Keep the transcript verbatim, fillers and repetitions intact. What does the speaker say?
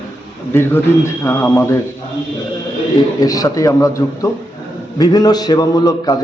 দীর্ঘদিন আমাদের এ- এর সাথেই আমরা যুক্ত বিভিন্ন সেবামূলক কাজে।